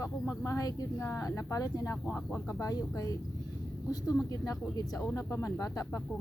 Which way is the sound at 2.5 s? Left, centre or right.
Left.